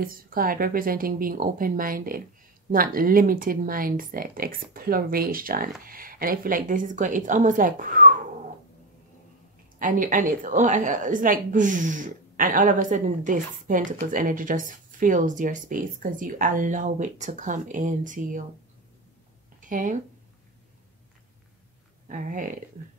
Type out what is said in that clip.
This card representing being open-minded, not limited mindset, exploration. And I feel like this is going, it's almost like, and it's like, and all of a sudden this Pentacles energy just fills your space because you allow it to come into you. Okay. All right.